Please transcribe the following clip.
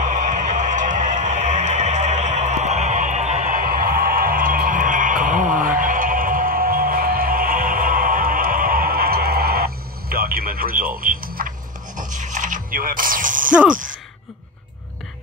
God. Document results. You have... No!